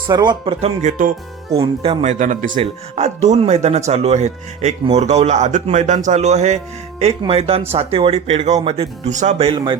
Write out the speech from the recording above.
सर्वात प्रथम घेतो कोणत्या मैदानात दिसेल. आज दोन मैदानं चालू आहेत. एक मोरगावला आदत मैदान चालू आहे, एक मैदान सातेवाडी पेडगावमध्ये दुसा बैल मैदान.